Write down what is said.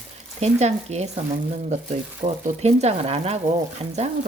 된장찌개에서 먹는 것도 있고 또 된장을 안 하고 간장으로.